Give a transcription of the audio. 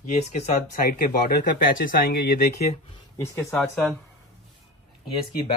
ये इसके साथ साइड के बॉर्डर का पैचेस आएंगे, ये देखिए। इसके साथ साथ ये इसकी।